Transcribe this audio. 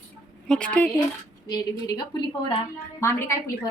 Next ఇది. వేడి వేడిగా పులిహోర, మామిడికాయ పులిహోర.